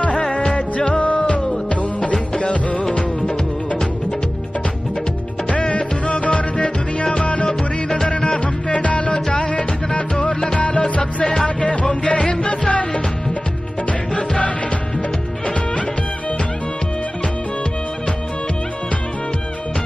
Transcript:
है जो तुम भी कहो। सुनो गौर से दुनिया वालों, बुरी नजर ना हम पे डालो, चाहे जितना जोर लगा लो, सबसे आगे होंगे हिंदुस्तानी। हिंदुस्तानी।